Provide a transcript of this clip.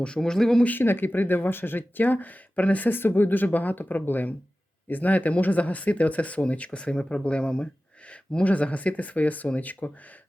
Можливо, мужчина, який прийде в ваше життя, принесе з собою дуже багато проблем. І знаєте, може загасити оце сонечко своїми проблемами. Може загасити своє сонечко.